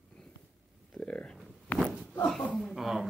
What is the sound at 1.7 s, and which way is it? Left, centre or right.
Walk, left.